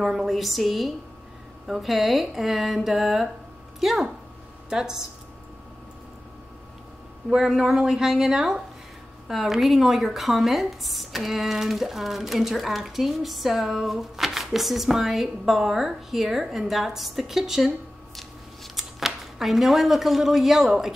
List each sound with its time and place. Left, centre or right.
0.0 s speech: centre
7.2 s speech: centre
18.1 s scissors: centre